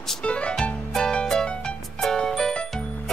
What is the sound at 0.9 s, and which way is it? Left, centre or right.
Music, centre.